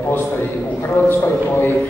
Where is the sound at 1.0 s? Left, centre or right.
Left.